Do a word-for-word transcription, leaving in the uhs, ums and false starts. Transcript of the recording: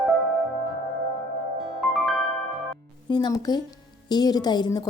ഇനി നമുക്ക് ഈ ഒരു തൈരിൽ നിന്ന്.